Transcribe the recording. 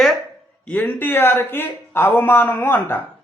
ఎన్టీఆర్కి అవమానము అంట.